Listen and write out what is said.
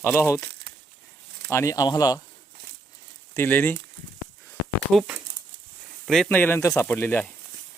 आलो आहोत आणि आम्हाला ती लेणी खूप प्रयत्न केल्यानंतर सापडलेली आहे.